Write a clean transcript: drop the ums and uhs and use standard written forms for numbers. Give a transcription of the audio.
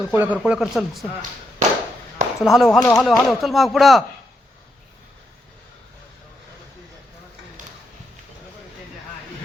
कोळेकर कोळेकर, चल चल चल, hello hello hello hello, चल माग पुढं.